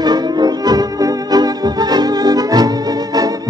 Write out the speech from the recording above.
(no speech)